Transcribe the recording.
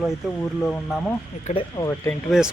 అయితే ఊర్లో ఉన్నాము. ఇక్కడే ఒక టెంట్.